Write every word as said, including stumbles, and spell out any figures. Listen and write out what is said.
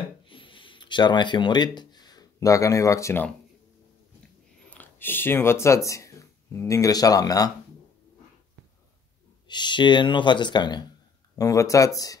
Și ar mai fi murit dacă nu-i vaccinam. Și învățați din greșeala mea și nu faceți ca mine. Învățați.